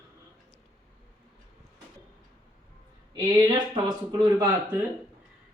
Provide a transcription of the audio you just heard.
7 അഷ്ടവസുക്കൾ ഒരു ഭാഗത്ത്,